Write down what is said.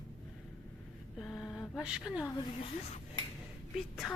Başka ne alabiliriz? Bir tane.